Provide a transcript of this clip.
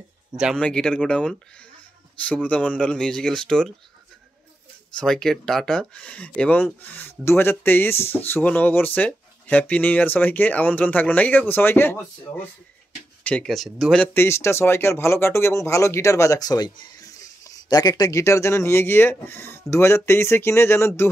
Jamna guitar godown, Subrata Mondal musical store. সবাইকে tata এবং 2023 শুভ নববর্ষে happy new year সবাইকে আমন্ত্রণ থাকলো নাকি কাকু সবাইকে? ঠিক আছে, 2023টা সবাইকে আর ভালো কাটুক এবং ভালো গিটার বাজাক সবাই। এক একটা গিটার যেন নিয়ে গিয়ে 2023-এ কিনে যেন।